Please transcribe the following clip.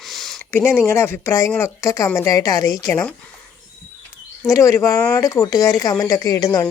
പിന്നെ നിങ്ങളുടെ അഭിപ്രായങ്ങളൊക്കെ കമൻറ്റായിട്ട് അറിയിക്കണം. എന്നിട്ട് ഒരുപാട് കൂട്ടുകാർ കമൻറ്റൊക്കെ ഇടുന്നുണ്ട്.